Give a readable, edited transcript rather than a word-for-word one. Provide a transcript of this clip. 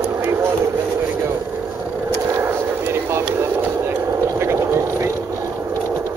B1 would have been the way to go. There be any poppy left on today. Pick up the rover feet.